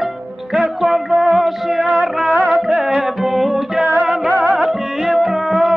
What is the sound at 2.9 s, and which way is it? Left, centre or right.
Music, centre.